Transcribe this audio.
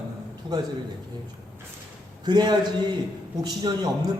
두 가지를 얘기해줘요. 그래야지 옥시전이 없는.